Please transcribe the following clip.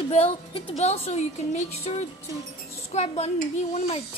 Hit the bell so you can make sure to subscribe button and be one of my.